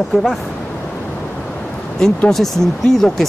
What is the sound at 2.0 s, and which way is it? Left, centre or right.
Speech, centre.